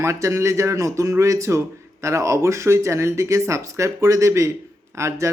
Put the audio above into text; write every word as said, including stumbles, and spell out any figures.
আমার চ্যানেলে যারা নতুন রয়েছো, তারা অবশ্যই চ্যানেলটিকে সাবস্ক্রাইব করে দেবে। আর যারা